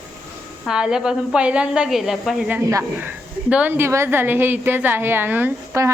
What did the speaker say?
हा आल्यापासून पहिल्यांदा गेलाय, पहिल्यांदा. 2 दिवस झाले हे इथेच आहे आणून पण.